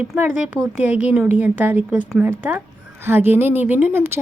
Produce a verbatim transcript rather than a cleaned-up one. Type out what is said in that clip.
ಮಾಡದೆ ಪೂರ್ತಿಯಾಗಿ ನೋಡಿ ಅಂತ ರಿಕ್ವೆಸ್ಟ್ ಮಾಡ್ತಾ, ಹಾಗೆಯೇ ನೀವಿನ್ನೂ ನಮ್ಮ.